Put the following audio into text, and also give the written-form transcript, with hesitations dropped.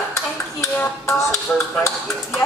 Thank you. This is your first prank? Yes.